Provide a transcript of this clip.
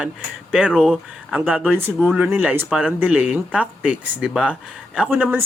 Pero ang gagawin siguro nila is parang delaying tactics, 'di ba? Ako naman.